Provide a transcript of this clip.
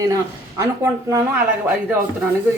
నేను అనుకుంటున్నాను, అలాగే ఇది అవుతున్నాను.